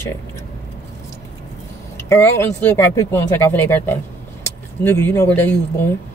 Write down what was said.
Shit. I understood why people want to take off for their birthday. Nigga, you know what day you was born.